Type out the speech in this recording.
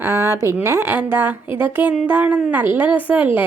പിന്നെ എന്താ ഇതൊക്കെ എന്താണെന്ന് നല്ല രസമല്ലേ.